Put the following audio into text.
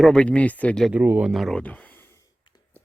Робить місце для другого народу.